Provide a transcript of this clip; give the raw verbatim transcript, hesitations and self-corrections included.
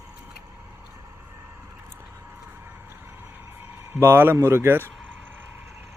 பாலமுருகர்.